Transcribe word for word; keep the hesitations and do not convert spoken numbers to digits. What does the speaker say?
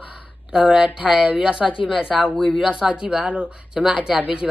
ထိုင်ပြီးတော့စောင့်ကြည့်မဲ့အစားဝေပြီးတော့စောင့်ကြည့်ပါလို့ကျွန်မအကြံပေးချင်။